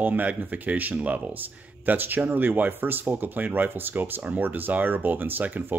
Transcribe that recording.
All magnification levels. That's generally why first focal plane riflescopes are more desirable than second focal.